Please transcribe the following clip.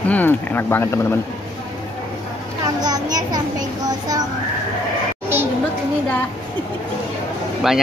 Enak banget teman-teman. Panggangnya sampai gosong. Gendut ini dah. Banyak.